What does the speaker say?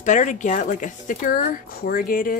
Better to get like a thicker corrugated